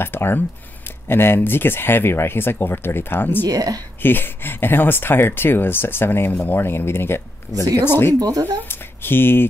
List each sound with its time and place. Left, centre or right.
0.0 s speech: left
3.4 s speech: right
4.0 s speech: left
8.1 s speech: right
8.6 s speech: left